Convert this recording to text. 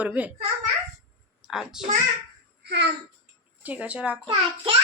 করবে? আচ্ছা ঠিক আছে, রাখো।